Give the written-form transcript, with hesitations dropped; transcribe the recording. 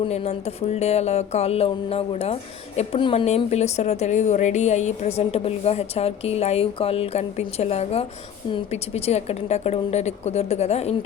నేను అంత full day అలా కాల్లో ఉన్నా కూడా ఎప్పుడు మన ఏం పిలుస్తారో తెలియదు. రెడీ అయ్యి ప్రజెంటబుల్గా హెచ్ఆర్కి లైవ్ కాల్ కనిపించేలాగా పిచ్చి పిచ్చిగా ఎక్కడంటే అక్కడ ఉండడానికి కుదరదు కదా.